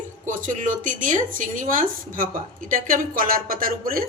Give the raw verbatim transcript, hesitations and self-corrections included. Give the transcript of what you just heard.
কচুর লতি দিয়ে চিংড়ি মাছ ভাপা। এটাকে আমি কলার পাতার উপরে।